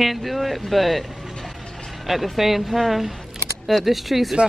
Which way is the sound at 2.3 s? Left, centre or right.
Centre.